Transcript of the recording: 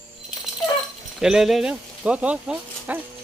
เร็วเร็วเร็วเร็วโถโถโถไป